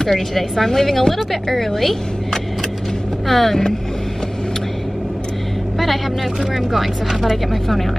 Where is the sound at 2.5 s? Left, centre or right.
Centre.